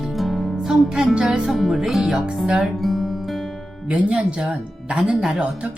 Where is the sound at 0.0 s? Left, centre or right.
Centre.